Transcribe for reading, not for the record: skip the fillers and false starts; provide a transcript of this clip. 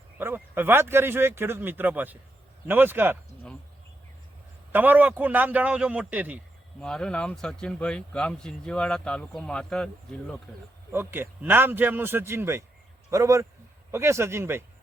બરોબર. હવે વાત કરીશું એક ખેડૂત મિત્ર પાસે. નમસ્કાર, તમારું આખું નામ જણાવજો મોટેથી. મારું નામ સચિનભાઈ, ગામ ચિંજીવાડા, તાલુકો માતર, જિલ્લો ખેડા. ઓકે, નામ છે એમનું સચિનભાઈ, બરોબર. ઓકે સચિનભાઈ.